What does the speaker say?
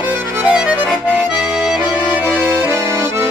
(no speech)